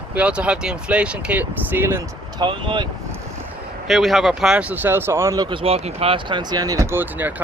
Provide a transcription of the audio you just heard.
We also have the inflation kit, sealant, towing eye. Here we have our parcel shelf, so onlookers walking past can't see any of the goods in your car.